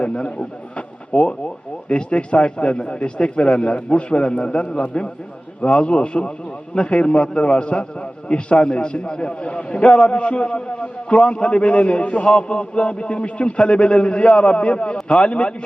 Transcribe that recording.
O destek sahiplerine, destek verenler, burs verenlerden Rabbim razı olsun. Ne hayır muratları varsa ihsan eylesin. Ya Rabbi şu Kur'an talebelerini, şu hafızlıklarını bitirmiş tüm talebelerimizi Ya Rabbi talim etmiş.